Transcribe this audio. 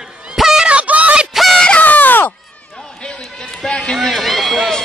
Paddle, boy, paddle! Now Haley gets back in there for the first.